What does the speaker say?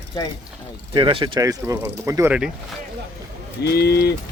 40. 1340 रुपये भाव. कोणती व्हरायटी? ही.